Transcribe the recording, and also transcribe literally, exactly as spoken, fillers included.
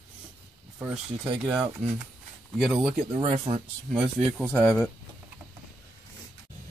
First you take it out and you gotta look at the reference. Most vehicles have it.